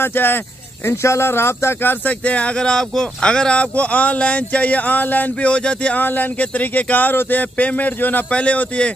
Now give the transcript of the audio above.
चाहे इंशाल्लाह राब्ता कर सकते हैं। अगर आपको ऑनलाइन चाहिए, ऑनलाइन भी हो जाती है। ऑनलाइन के तरीक़ेकार होते हैं, पेमेंट जो है ना पहले होती है।